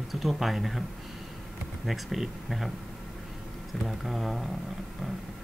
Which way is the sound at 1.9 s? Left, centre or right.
Centre.